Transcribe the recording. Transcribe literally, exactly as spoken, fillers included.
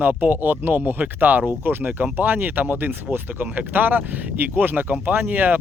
По одному гектару у кожної компанії, там один з хвостиком гектара, і кожна компанія.